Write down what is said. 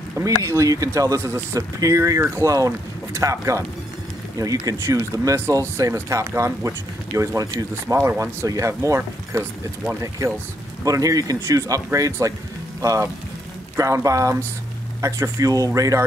Immediately you can tell this is a superior clone of Top Gun. You know, you can choose the missiles, same as Top Gun, which you always want to choose the smaller ones so you have more, because it's one-hit kills. But in here you can choose upgrades like ground bombs, extra fuel, radar.